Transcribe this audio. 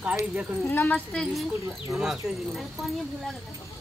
काई जखन नमस्ते जी। बिस्कुट। नमस्ते जी। अरे पानी भुला गेल।